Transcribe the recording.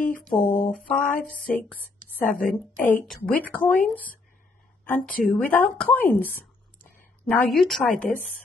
4, 5, 6, 7, 8 with coins and 2 without coins. Now you try this.